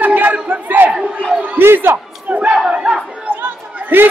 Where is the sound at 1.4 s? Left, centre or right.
Right.